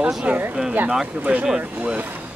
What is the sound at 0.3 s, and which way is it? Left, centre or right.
Speech, right.